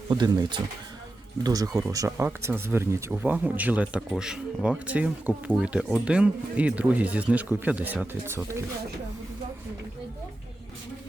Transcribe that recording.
Одиницю. Дуже хороша акція, зверніть увагу, Gillette також в акції. Купуєте один і другий зі знижкою 50%.